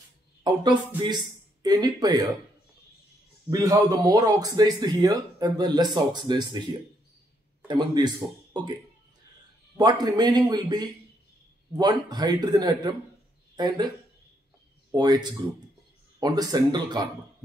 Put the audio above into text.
Out of these, any pair will have the more oxidized here and the less oxidized here among these four. Okay. What remaining will be one hydrogen atom and OH group on the central carbon.